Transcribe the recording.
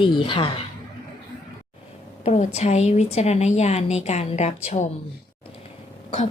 4 ค่ะ โปรดใช้วิจารณญาณในการรับชม ขอบ